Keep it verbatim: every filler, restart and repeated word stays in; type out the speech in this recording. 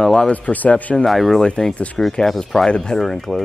A lot of it's perception. I really think the screw cap is probably the better enclosure.